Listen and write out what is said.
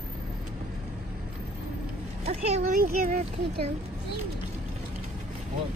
Okay, let me give it to them. What?